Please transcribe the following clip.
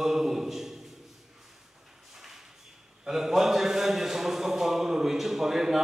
তরমুজ। তাহলে ফল চ্যাপ্টারে যে সমস্ত ফলগুলো রয়েছে ফলের নাম।